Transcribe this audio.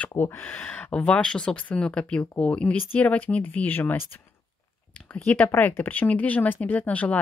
В вашу собственную копилку, инвестировать в недвижимость, какие-то проекты. Причем недвижимость не обязательно жилая.